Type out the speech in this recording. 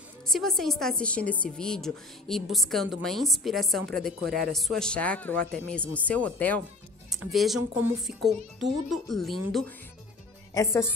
Se você está assistindo esse vídeo e buscando uma inspiração para decorar a sua chácara ou até mesmo o seu hotel, vejam como ficou tudo lindo. Essa